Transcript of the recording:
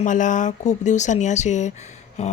मला खूप दिवसांनी असे.